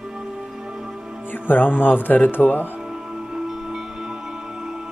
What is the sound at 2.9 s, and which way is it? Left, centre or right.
Music, centre.